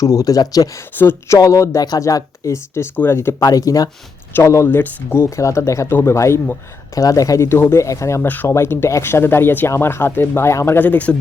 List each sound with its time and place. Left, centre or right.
0.0 s speech: left
0.9 s speech: left
1.3 s speech: left
2.9 s speech: left
3.4 s speech: left
4.4 s speech: left
4.7 s speech: left
5.4 s speech: left
7.4 s speech: left
10.8 s speech: left